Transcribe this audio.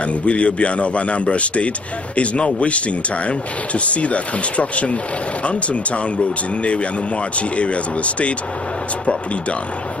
And Willie Obiano of Anambra State is not wasting time to see that construction on some town roads in Nnewi and Umuachi areas of the state is properly done.